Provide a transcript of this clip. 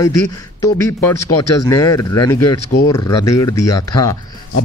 थी तो भी पर्थ स्कॉचर्स ने रेनेगेड्स को रदेड़ दिया था। अब